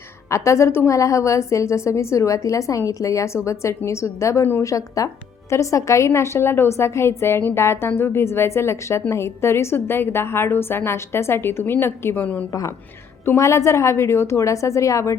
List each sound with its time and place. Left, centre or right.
0.3 s a woman's voice: left
0.9 s a woman's voice: left
13.2 s a woman's voice: left